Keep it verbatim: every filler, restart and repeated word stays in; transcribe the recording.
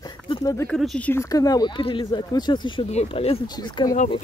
Тут надо, короче, через канаву перелезать. Вот сейчас еще двое полезут через канаву.